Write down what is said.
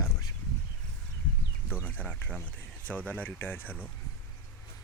4 वर्ष. 2018मध्ये, 14ला रिटायर झालो.